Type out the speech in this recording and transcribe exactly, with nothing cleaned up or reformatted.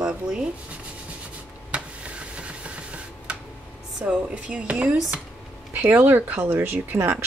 Lovely. So if you use paler colors, you can actually